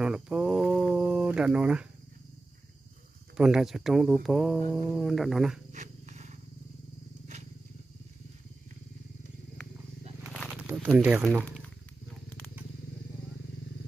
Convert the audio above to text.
Nó là bố đã nó nè, bố đã cho trong đủ bố đã nó nè, tuần đẹp nó.